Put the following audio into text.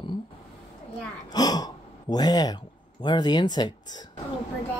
Yeah. Where? Where are the insects? Over there.